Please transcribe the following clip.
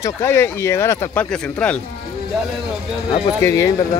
Calle y llegar hasta el Parque Central. Ah, pues qué bien, ¿verdad?